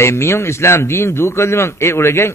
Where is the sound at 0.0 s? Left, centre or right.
Left.